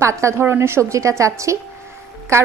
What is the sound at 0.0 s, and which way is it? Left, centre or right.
Speech, right.